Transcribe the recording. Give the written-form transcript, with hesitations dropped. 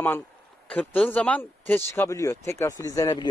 Kırptığın zaman tez çıkabiliyor. Tekrar filizlenebiliyor.